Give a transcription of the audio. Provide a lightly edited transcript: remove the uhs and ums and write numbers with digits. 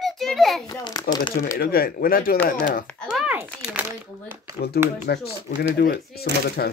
Do this. Oh, the tomato guy. We're not doing that now. Why? We'll do it next. We're gonna do it some other time.